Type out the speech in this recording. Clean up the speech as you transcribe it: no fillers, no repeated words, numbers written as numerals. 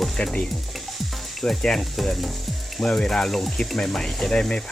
ดกระดิ่ง เพื่อแจ้งเตือนเมื่อเวลาลงคลิปใหม่ๆ จะได้ไม่